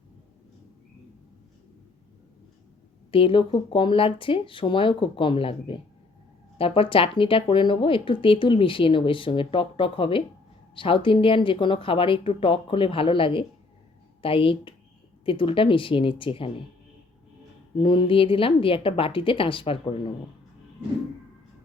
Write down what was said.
তেলও খুব কম লাগছে, সময়ও খুব কম লাগবে। তারপর চাটনিটা করে নেবো, একটু তেঁতুল মিশিয়ে নেবো এর সঙ্গে, টক টক হবে। সাউথ ইন্ডিয়ান যে কোনো খাবারে একটু টক হলে ভালো লাগে, তাই এই তেঁতুলটা মিশিয়ে নিচ্ছি এখানে। নুন দিয়ে দিলাম, দিয়ে একটা বাটিতে ট্রান্সফার করে নেবো।